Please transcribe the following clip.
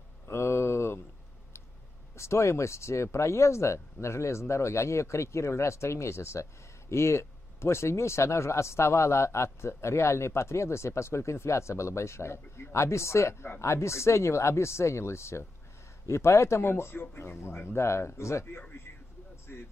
Стоимость проезда на железной дороге, они ее корректировали раз в 3 месяца. И после месяца она уже отставала от реальной потребности, поскольку инфляция была большая. Обесценилось все. И поэтому. Я все понимаю. Да. Галопирующей инфляции.